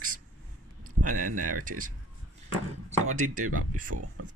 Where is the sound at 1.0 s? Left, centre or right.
Right.